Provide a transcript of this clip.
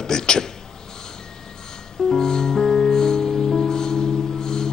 Բեչեմ։